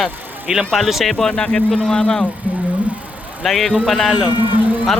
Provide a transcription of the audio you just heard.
Ilang palo sebo ang nakit ko nung araw. Lagi kong panalo. Para